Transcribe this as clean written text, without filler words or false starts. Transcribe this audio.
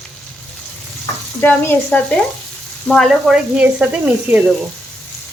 এটা আমি এর সাথে ভালো করে ঘিয়ের সাথে মিশিয়ে দেবো।